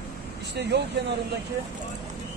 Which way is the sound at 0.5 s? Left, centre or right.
Right.